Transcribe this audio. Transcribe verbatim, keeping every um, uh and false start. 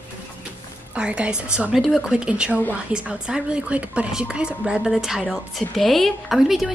Alright guys, so I'm gonna do a quick intro while he's outside really quick, but as you guys read by the title, today I'm gonna be doing